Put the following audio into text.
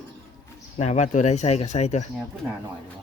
น่าว่าตัวใดใส่ก็ใส่ตัว เนี่ยก็หนาหน่อยเลยวะ